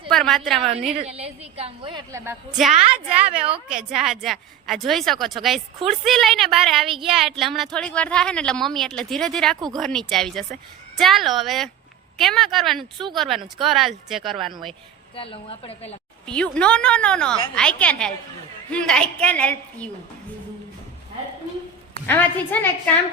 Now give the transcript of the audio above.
પર માત્રામાં લેઝી કામ હોય એટલે બાકી. જા જા બે, ઓકે, જા જા. આ જોઈ શકો છો ગાઈસ, ખુરશી લઈને બારે આવી ગયા, એટલે હમણાં થોડીક વાર થાય ને એટલે મમ્મી એટલે ધીરે ધીરે આખું ઘર નીચે આવી જશે. ચાલો, હવે કેમાં કરવાનું, શું કરવાનું છે? કર હાલ, જે કરવાનું હોય. ચાલો, હું આપણે પેલા You, no, no, no, no, I can help you, I can help you. આમાંથી છે ને એક કામ.